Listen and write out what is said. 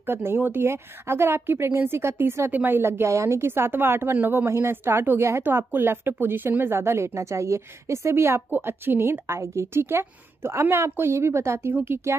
दिक्कत नहीं होती है। अगर आपकी प्रेगनेंसी का तीसरा तिमाही लग गया, यानी कि 7वां 8वां 9वां महीना स्टार्ट हो गया है, तो आपको लेफ्ट पोजीशन में ज्यादा लेटना चाहिए, इससे भी आपको अच्छी नींद आएगी। ठीक है, तो अब मैं आपको ये भी बताती हूँ कि क्या